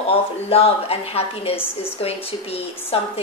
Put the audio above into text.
Of love and happiness is going to be something.